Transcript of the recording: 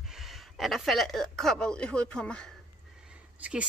At der falder edderkopper ud i hovedet på mig. Skal I